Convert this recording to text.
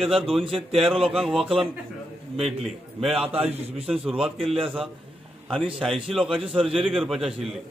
1213 लोकांक वखदां मेळटली. आतां आज डिस्ट्रिब्युशन सुरवात केल्ली आसा आनी 86 लोकांची सर्जरी करपाची आशिल्ली.